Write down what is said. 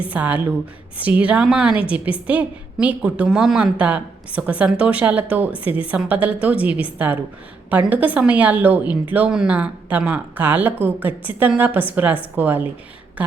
సార్లు శ్రీరామ అని జపిస్తే మీ కుటుంబం అంతా సుఖ సంతోషాలతో, సిరి సంపదలతో జీవిస్తారు. పండుగ సమయాల్లో ఇంట్లో ఉన్న తమ కాళ్లకు ఖచ్చితంగా పసుపు రాసుకోవాలి.